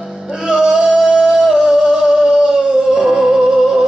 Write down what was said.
לא.